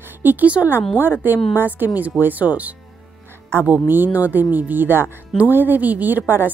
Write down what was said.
y quiso la muerte más que mis huesos. Abomino de mi vida, no he de vivir para